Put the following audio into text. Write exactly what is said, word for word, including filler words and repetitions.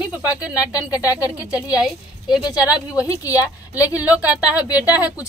पापा के नाक कान कटा करके चली आई। ये बेचारा भी वही किया, लेकिन लोग कहता है बेटा है कुछ।